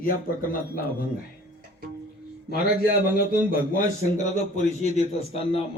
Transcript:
या प्रकरणातला अभंग आहे. महाराज या अभंगातून भगवान शंकराचा परिचय देत असताना.